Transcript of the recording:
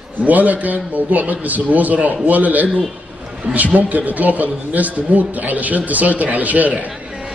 ولا كان موضوع مجلس الوزراء، ولا لأنه مش ممكن اطلاقا ان الناس تموت علشان تسيطر على شارع.